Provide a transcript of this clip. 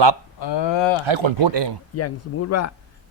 ลับ เออ ให้คนพูดเอง อย่างสมมุติว่า